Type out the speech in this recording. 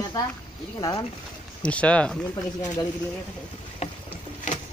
Jadi kenalan. Bisa. Ini pakai singa gali ke dia.